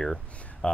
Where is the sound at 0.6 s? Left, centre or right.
Left.